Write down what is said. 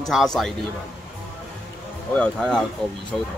叉細啲嘛。好，又睇下個 risotto。